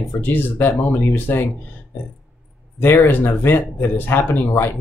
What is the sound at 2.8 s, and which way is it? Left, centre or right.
Speech, left.